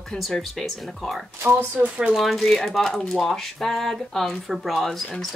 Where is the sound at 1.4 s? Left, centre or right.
Right.